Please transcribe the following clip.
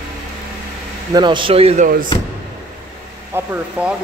And then I'll show you those upper fog